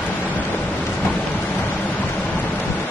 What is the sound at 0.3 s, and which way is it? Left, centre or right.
Vehicle, left.